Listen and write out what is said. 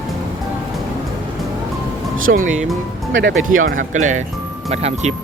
ช่วงนี้ไม่ได้ไปเที่ยวนะครับ ก็เลยมาทำคลิป